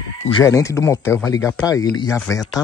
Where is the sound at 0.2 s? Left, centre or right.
Centre.